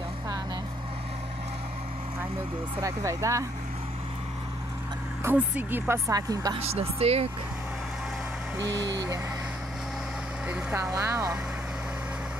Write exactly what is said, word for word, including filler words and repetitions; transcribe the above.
Adiantar, né? Ai, meu Deus, será que vai dar? Consegui passar aqui embaixo da cerca. E ele tá lá, ó.